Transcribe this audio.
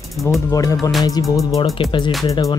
ବହୁତ ବଢ଼ିଆ ବନା ହେଇଛି, ବହୁତ ବଡ଼ କାପାସିଟିରେ ଏଟା।